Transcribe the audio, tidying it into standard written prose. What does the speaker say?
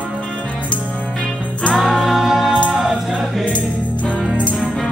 Atiake.